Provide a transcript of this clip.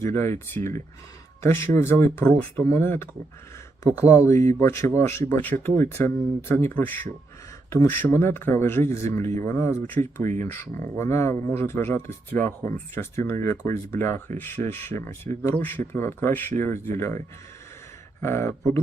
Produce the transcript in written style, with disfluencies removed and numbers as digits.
Розділяє цілі. Те, що ви взяли просто монетку, поклали її баче ваш і баче той, це ні про що. Тому що монетка лежить в землі, вона звучить по-іншому, вона може лежати з цвяхом, з частиною якоїсь бляхи, ще з чимось. І дорожчий прилад краще її розділяє. По-друге,